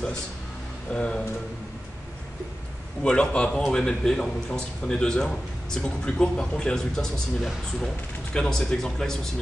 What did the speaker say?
Basse. Ou alors par rapport au MLP, là en l'occurrence qui prenait 2 heures, c'est beaucoup plus court, par contre les résultats sont similaires, souvent. En tout cas dans cet exemple-là, ils sont similaires.